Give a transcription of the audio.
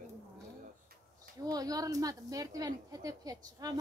Yo, yorulmadım. Merdiveni tepeye çıkamam.